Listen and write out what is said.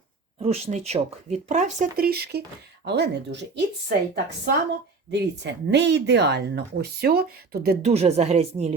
Рушничок відправся трішки, але не дуже. І цей так само, дивіться, не ідеально. Ось, тут де дуже загрязнілі.